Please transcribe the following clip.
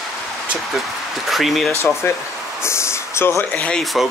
Took the creaminess off it. So hey folks.